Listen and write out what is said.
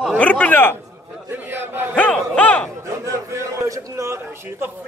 ربنا. ها ها. جبنا شي.